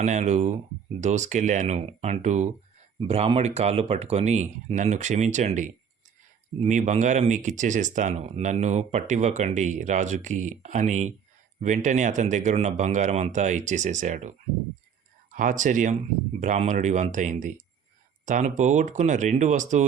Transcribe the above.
నాణేలు దోసుకెళ్ళాను అంటూ బ్రాహ్మడి కాళ్ళు పట్టుకొని, నన్ను క్షమించండి, మీ బంగారం మీకు ఇచ్చేసేస్తాను, నన్ను పట్టివ్వకండి రాజుకి అని వెంటనే అతని దగ్గరున్న బంగారం అంతా ఇచ్చేసేసాడు. ఆశ్చర్యం బ్రాహ్మణుడి వంతయింది. తాను పోగొట్టుకున్న రెండు వస్తువులు.